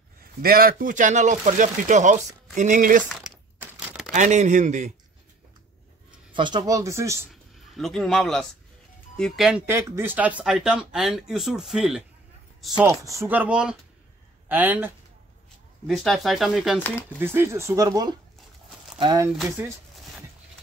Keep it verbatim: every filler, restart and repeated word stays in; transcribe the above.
There are two channel of Prajapati Toy House, in English and in Hindi. First of all, this is looking marvelous. You can take these types item and you should feel soft sugar ball, and this types item you can see, this is sugar ball and this is.